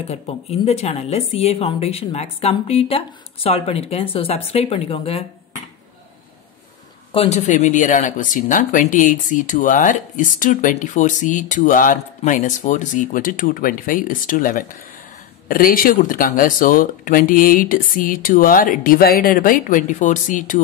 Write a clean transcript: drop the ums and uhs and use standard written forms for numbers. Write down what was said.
கற்போம். இந்த சேனலில் CA foundation maths கம்ப்ளீட்டாக சால்வ் பண்ணியிருக்கேன். ஸோ சப்ஸ்கிரைப் பண்ணிக்கோங்க. கொஞ்சம் ஃபெமிலியரான கொஸ்டின் தான். 28 C2R is to 24 C2R minus 4 is equal to 225 is to 11. Ratio கொடுத்துருக்காங்க. So 28 C2R divided by 24 C2.